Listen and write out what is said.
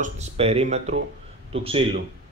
της περίμετρου του ξύλου.